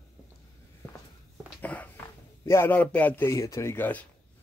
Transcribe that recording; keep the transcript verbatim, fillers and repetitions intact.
Yeah, not a bad day here today, guys.